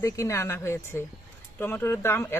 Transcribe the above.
কিনে আনা হয়েছে। টমেটোর দাম।